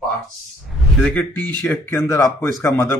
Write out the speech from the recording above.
Parts. ये देखिए T shape के अंदर आपको इसका मदर।